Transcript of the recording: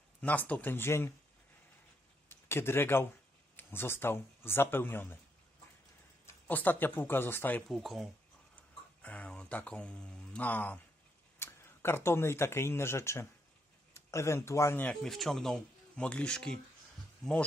Nastał ten dzień, kiedy regał został zapełniony. Ostatnia półka zostaje półką taką na kartony i takie inne rzeczy. Ewentualnie jak mnie wciągną modliszki, może.